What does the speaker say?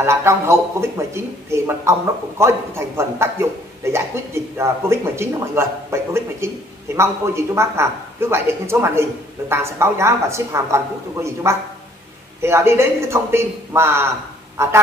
Là trong hậu Covid-19 thì mật ong nó cũng có những thành phần tác dụng để giải quyết dịch Covid-19 đó mọi người, bệnh Covid-19. Thì mong cô dì chú bác là cứ gọi điện trên số màn hình, được Tàng sẽ báo giá và ship hàng toàn quốc cho cô dì chú bác. Thì đi đến cái thông tin mà.